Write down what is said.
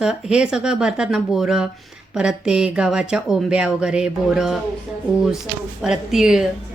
हे सगळं भरतात ना, बोरं, परत ते गव्हाच्या ओंब्या वगैरे, बोरं, ऊस, परत तीळ.